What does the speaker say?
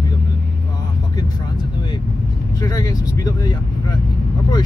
Speed up now. Ah, fucking transit in the way. Just gonna try and get some speed up there, yeah. Right. I probably